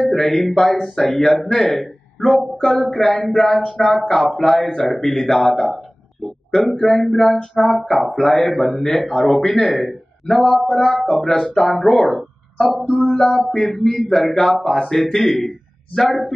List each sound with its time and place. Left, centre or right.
0.0 s a man's voice: centre
6.8 s speech: centre
13.0 s a man's voice: centre